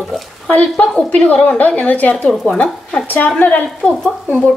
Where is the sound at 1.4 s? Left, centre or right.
Left.